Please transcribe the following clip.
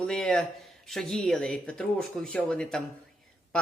Були, що діяли, і петрушку, і все вони там.